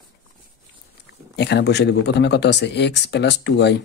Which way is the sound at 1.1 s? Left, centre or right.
Left.